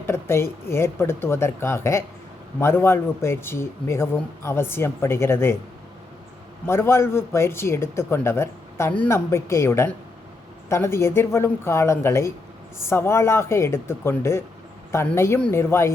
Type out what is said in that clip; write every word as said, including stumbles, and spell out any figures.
முன்னேற்றத்தை ஏற்படுத்துவதற்காக மறுவாழ்வு பயிற்சி மிகவும் அவசியப்படுகிறது. மறுவாழ்வு பயிற்சி எடுத்துக்கொண்டவர் தன்னம்பிக்கையுடன் தனது எதிர்வரும் காலங்களை சவாலாக எடுத்துக்கொண்டு தன்னையும் நிர்வாகி.